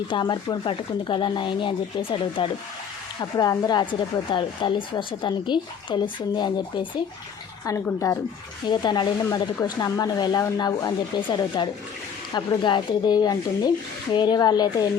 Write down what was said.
తామర పువ్వును పట్టుకుంది కదా నయని అని చెప్పేసి అడుగుతాడు. అప్పుడు అందరూ ఆశ్చర్యపోతారు. తల్లి స్పర్శ తనకి తెలుస్తుంది అని చెప్పేసి అనుకుంటారు. ఇక తను అడిగిన మొదటి క్వశ్చన్, అమ్మ నువ్వు ఎలా ఉన్నావు అని చెప్పేసి అడుగుతాడు. అప్పుడు గాయత్రీదేవి అంటుంది, వేరే వాళ్ళైతే.